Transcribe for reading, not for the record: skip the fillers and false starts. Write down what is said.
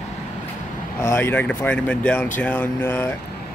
You're not going to find them in downtown.